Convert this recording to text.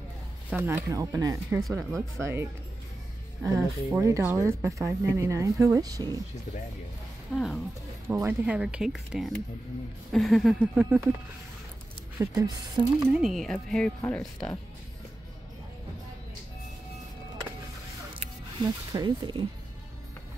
So I'm not going to open it. Here's what it looks like. $40 by $5.99. Who is she? She's the bad guy. Oh. Well, why'd they have her cake stand? But there's so many of Harry Potter stuff. That's crazy.